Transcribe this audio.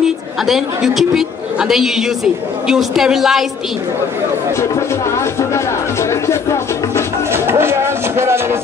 It and then you keep it and then you use it. You sterilize it. Put your hands together for the checkup. Put your hands together, ladies.